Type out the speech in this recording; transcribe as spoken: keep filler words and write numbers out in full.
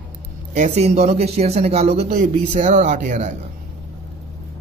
ऐसे इन दोनों के शेयर से निकालोगे तो ये बीस हज़ार और आठ हज़ार आएगा।